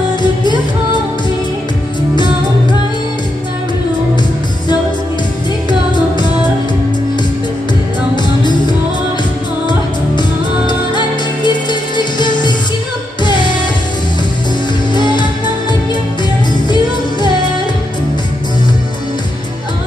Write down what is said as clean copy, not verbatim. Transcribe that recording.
If you hold me, now I'm crying in my room, so skeptical of love, but still I want more and more, more. I think it's physical, Cupid, but I'm not like you're feeling stupid.